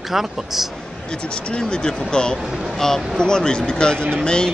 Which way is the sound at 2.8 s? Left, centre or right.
Centre.